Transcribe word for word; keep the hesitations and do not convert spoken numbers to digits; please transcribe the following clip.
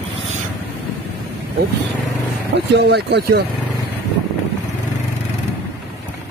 Oops. Coi chưa vậy, coi chưa?